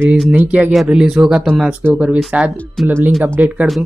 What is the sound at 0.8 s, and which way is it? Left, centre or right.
Speech, centre.